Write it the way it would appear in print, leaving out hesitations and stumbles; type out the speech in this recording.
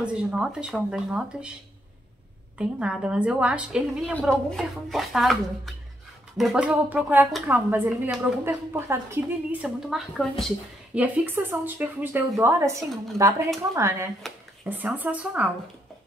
Coisas de notas, falando das notas. Tem nada, mas eu acho... Ele me lembrou algum perfume importado. Depois eu vou procurar com calma, mas ele me lembrou algum perfume importado. Que delícia, muito marcante. E a fixação dos perfumes da Eudora, assim, não dá pra reclamar, né? É sensacional.